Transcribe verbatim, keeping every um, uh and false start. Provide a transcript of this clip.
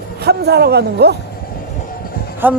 함 사러 가는 거? 함.